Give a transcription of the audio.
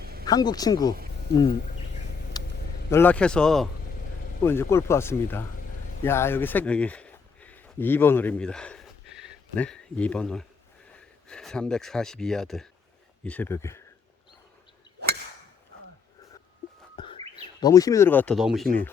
한국 친구 연락해서 또 이제 골프 왔습니다. 야, 여기 2번 홀입니다. 네, 2번 홀 342야드. 이 새벽에 너무 힘이 들어갔다. 너무 힘이.